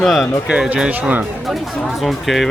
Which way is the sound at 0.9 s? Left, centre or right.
Right.